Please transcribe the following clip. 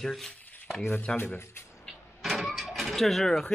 心儿，你给它夹里边。这是黑。